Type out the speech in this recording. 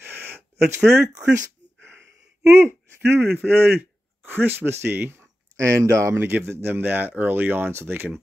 That's very Christmas. Excuse me, very Christmassy. And I'm going to give them that early on so they can